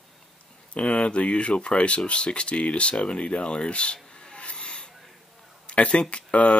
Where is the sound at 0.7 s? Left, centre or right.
Left.